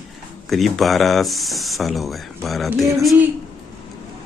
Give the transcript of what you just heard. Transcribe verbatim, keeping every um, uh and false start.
करीब बारह साल हो गए, बारह तेरह साल।